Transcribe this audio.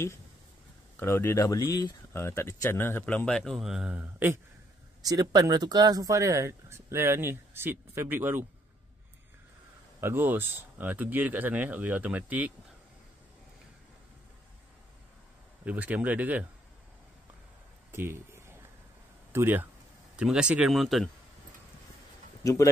Kalau dia dah beli, tak ada chance lah siapa lambat tu. Seat depan dah tukar sofa dia. Lihat ni, seat fabric baru. Bagus. Tu gear dekat sana eh. Okay, automatic. Reverse camera ada ke? Okey. Tu dia. Terima kasih kerana menonton. Jumpa lagi.